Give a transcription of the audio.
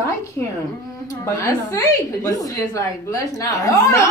Like him. But I see, because you was just like blushing out.